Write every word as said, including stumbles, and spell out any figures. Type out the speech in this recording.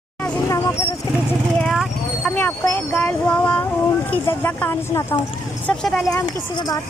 हम उसके पीछे की है। अब मैं आपको एक घायल हुआ हुआ ऊँट की दर्दनाक कहानी सुनाता हूँ। सबसे पहले हम किसी से बात।